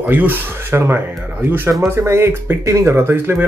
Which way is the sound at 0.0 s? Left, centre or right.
Right.